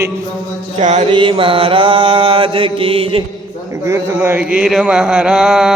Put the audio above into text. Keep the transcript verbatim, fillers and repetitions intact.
चारी महाराज की जय. गिर महाराज.